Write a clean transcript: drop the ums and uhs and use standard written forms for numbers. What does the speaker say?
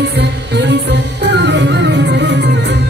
(no speech)